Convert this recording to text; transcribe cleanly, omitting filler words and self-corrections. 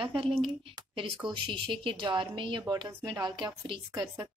कर लेंगे। फिर इसको शीशे के जार में या बॉटल्स में डाल के आप फ्रीज़ कर सकते।